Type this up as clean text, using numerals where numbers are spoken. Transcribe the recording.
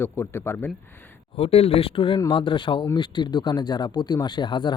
করতে পারবেন। Hotel, restaurant, মাদ্রাসা ও মিষ্টির দোকানে যারা প্রতি মাসে হাজার।